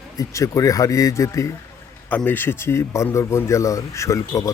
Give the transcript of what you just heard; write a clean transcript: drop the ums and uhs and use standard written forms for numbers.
ইচ্ছে করে হারিয়ে যেতে আমি এসেছি বান্দরবন জেলার শৈলপ্রপাত।